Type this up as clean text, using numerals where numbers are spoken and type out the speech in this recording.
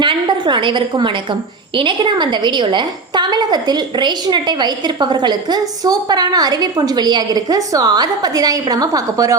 நண்பர்கள் அனைவருக்கும் வணக்கம். இன்னைக்கு நாம் அந்த வீடியோல தமிழகத்தில் ரேஷன் அட்டை வைத்திருப்பவர்களுக்கு சூப்பரான அறிவிப்பு ஒன்று வெளியாகிருக்கு. ஸோ அதை பத்தி தான் இப்போ நம்ம பார்க்க போறோம்.